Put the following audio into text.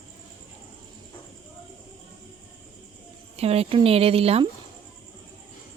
এবার একটু নেড়ে দিলাম।